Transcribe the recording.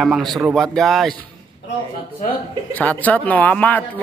Emang seru banget guys. Satset no amat.